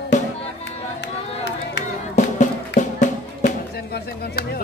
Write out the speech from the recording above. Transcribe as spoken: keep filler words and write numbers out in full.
Konsen, konsen, konsen yuk.